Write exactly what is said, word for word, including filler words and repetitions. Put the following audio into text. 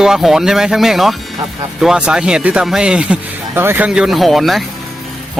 ตัวหอนใช่ไหมช่างเมฆเนาะ ครับครับ ตัวสาเหตุที่ทำให้ ทำให้เครื่องยนต์หอนนะ